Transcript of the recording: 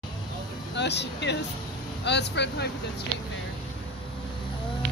Oh, she is. Oh, it's probably for the street fair.